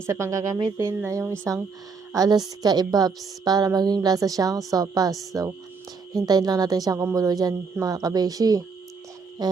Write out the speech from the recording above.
Isa pang gagamitin na yung isang Alaska Evaps para maging lasa siyang sopas. So, hintayin lang natin siyang kumulo dyan, mga kabeshi.